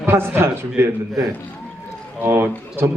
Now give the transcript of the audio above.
파스타 준비했는데 전부.